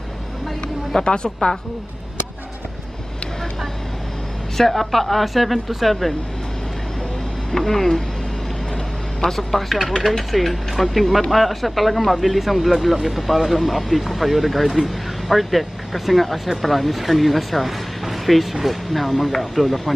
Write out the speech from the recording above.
Papasok pa ako. 7 to 7. Pasok pa kasi ako, guys, eh. Konting, talagang mabilis ang vlog lang ito para lang ma-update ko kayo regarding our deck. Kasi nga as I promised kanina sa Facebook na mag-upload ako.